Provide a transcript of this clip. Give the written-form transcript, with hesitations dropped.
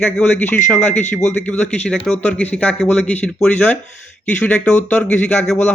কাকে বলে, কৃষির সংজ্ঞা, কৃষি বলতে কি বোঝো, কৃষির একটা উত্তর, কৃষি কাকে বলে, কৃষির পরিচয়, কৃষির একটা উত্তর, কৃষি কাকে বলা।